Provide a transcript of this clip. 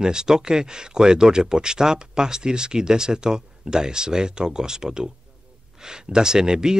Stoke koje dođe pod štap pastirski deseto, da je sveto Gospodu. Da se ne bira.